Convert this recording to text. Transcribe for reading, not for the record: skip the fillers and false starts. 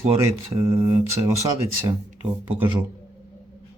Хлорид це осадиться, то покажу.